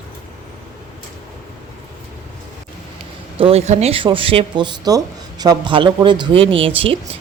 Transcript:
তো এখানে সর্ষে পোস্ত সব ভালো করে ধুয়ে নিয়েছি।